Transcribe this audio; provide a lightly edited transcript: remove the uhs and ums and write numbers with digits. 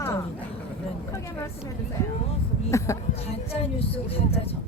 이런 크게 말씀해 주세요. 이 가짜 뉴스, 가짜.